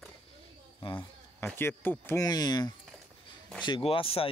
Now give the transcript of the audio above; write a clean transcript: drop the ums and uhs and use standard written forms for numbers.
Ó, aqui é pupunha. Chegou açaí.